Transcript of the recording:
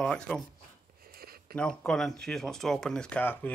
Alex, go. No, go on then. She just wants to open this car.